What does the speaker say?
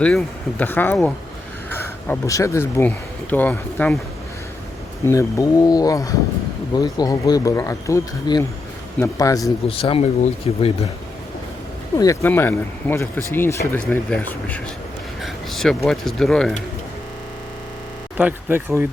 В Дахау або ще десь був, то там не було великого вибору. А тут він на Пазінгу самий великий вибір. Ну, як на мене, може, хтось інший десь знайде собі щось. Все, бувайте здорові. Так, деколи.